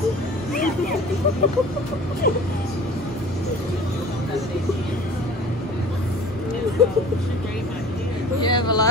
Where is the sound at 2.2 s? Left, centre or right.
Left.